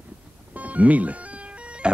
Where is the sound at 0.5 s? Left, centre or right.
Right.